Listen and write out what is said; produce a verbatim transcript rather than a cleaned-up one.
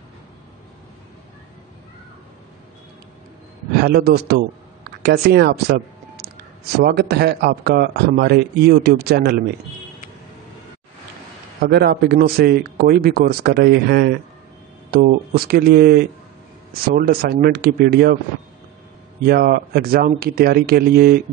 Hello दोस्तों, कैसे हैं आप सब। स्वागत है आपका हमारे यूट्यूब चैनल में। अगर आप इग्नू से कोई भी कोर्स कर रहे हैं तो उसके लिए सोल्ड असाइनमेंट की पीडीएफ या एग्ज़ाम की तैयारी के लिए।